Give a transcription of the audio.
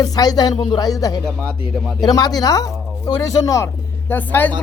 Size দেখেন বন্ধুরা, এই যে দেখেন। এটা মাদি, এটা মাদি। এটা মাদি না? হ্যাঁ, ওইটা হচ্ছে নর। সাইজ।